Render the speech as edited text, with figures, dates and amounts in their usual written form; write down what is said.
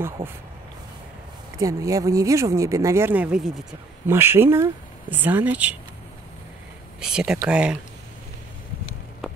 Мохов. Где оно? Я его не вижу в небе. Наверное, вы видите. Машина за ночь. Все такая.